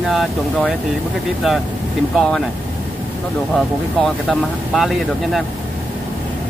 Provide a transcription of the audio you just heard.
Chuẩn rồi thì bước kế tiếp là tìm co này, nó độ hở của cái co cái tầm 3 ly là được nha anh em.